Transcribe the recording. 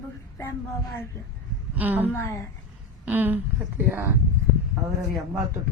தான் போவாரு. அம்மா. பாத்தியா, அவர் அவங்க அம்மா தொட்டு.